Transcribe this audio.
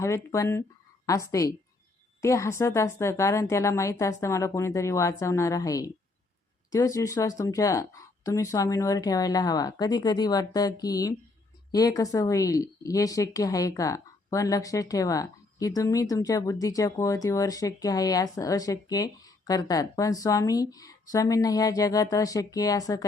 हवेत पण असते. ते हसत असतं, कारण त्याला माहीत असतं मला कोणीतरी वाचवणार आहे. तोच विश्वास तुम्ही स्वामींवर ठेवायला हवा. कधी कधी वाटतं की हे कसं होईल, हे शक्य आहे का? पण लक्षात ठेवा की तुम्ही तुमच्या बुद्धीच्या कुवतीवर शक्य आहे असं अशक्य करतात, पण स्वामींना ह्या जगात अशक्य असं.